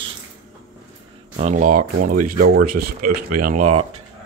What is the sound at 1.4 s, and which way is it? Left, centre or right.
Speech, right.